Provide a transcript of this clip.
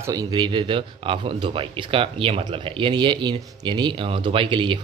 Increase of Dubai, इसका ये मतलब है, यानी ये यानी दुबई के लिए।